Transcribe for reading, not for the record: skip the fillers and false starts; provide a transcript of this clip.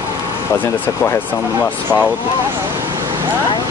Fazendo essa correção no asfalto.